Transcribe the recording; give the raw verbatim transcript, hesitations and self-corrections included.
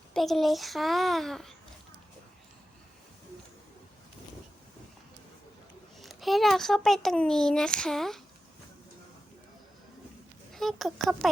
ไปกันเลยค่ะ ให้เราเข้าไปตรงนี้นะคะ ให้กดเข้าไป